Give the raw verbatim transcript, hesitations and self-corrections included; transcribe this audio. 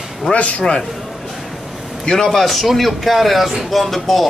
Restaurant. You know, but soon you cut it, has to go on the bowl.